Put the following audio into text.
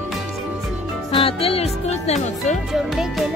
Tell your school's name also.